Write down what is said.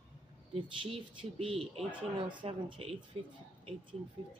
The Chief to Be, 1807 to 1850.